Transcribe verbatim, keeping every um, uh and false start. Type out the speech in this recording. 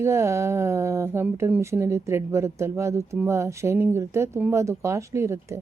ಈಗ computer ಮಿಷಿನಲ್ಲಿ thread ಬರುತ್ತಲ್ವ, ಅದು ತುಂಬ ಶೈನಿಂಗ್ ಇರುತ್ತೆ, ತುಂಬ ಅದು ಕಾಸ್ಟ್ಲಿ ಇರುತ್ತೆ.